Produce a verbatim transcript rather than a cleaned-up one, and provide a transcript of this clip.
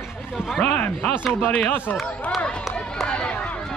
Run, hustle, buddy, hustle.